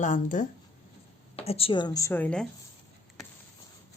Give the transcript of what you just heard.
Açıyorum şöyle.